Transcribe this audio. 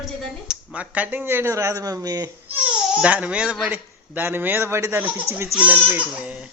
మాకు కటింగ్ చేయడం రాదు మమ్మీ. దాని మీద పడి దాన్ని పిచ్చి పిచ్చికి నలిపేయటమే.